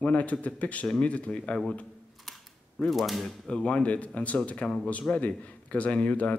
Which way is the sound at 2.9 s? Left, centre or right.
Centre.